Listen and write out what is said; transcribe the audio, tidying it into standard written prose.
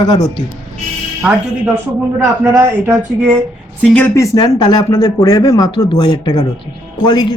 টাকা রতি। আর যদি দর্শক বন্ধুরা আপনারা এটা হচ্ছে গিয়ে সিঙ্গেল পিস নেন, তাহলে আপনাদের পড়ে যাবে মাত্র 2000 টাকা রতি। কোয়ালিটি।